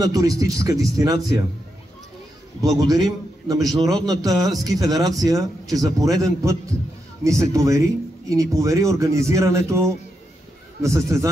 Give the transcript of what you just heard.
Туристическа дестинация. Благодарим на Международната ски федерация, че за пореден път ни се довери и ни повери организирането на състезанието.